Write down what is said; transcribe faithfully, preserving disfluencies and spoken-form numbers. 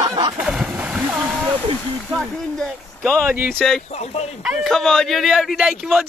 Go on, you two. Come on, you're the only naked ones.